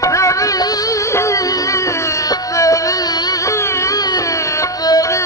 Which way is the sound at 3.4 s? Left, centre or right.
Left.